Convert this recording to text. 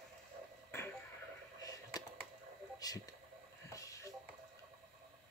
Shoot. Shoot.